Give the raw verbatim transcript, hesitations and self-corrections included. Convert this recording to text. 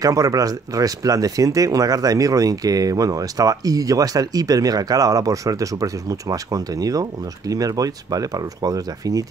Campo Resplandeciente, una carta de Mirrodin que, bueno, estaba y llegó a estar hiper mega cara, ahora por suerte su precio es mucho más contenido, unos Glimmer Voids, ¿vale? Para los jugadores de Affinity.